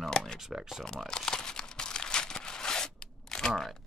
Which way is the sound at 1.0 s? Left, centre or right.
Centre.